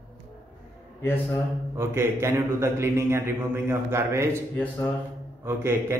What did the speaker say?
Yes, sir. Okay, can you do the cleaning and removing of garbage? Yes, sir. Okay, can